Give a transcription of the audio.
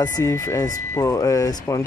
Massive and.